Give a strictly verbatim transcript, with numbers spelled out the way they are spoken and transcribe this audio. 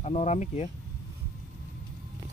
Panoramik ya.